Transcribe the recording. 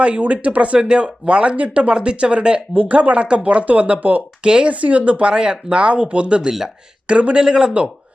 Unit president വളഞ്ഞിട്ട് മർദ്ദിച്ചവരുടെ മുഖമടക്കം പുറത്തു വന്നപ്പോൾ KSU എന്ന് പറയാൻ നാവ് പൊന്തുന്നില്ല. ക്രിമിനലുകളെന്നോ?